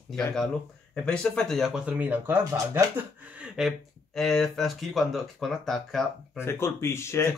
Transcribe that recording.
Di Kangaroo. E per il suo effetto gli dà 4000 ancora a Vanguard. E la skill quando attacca. Se colpisce. Se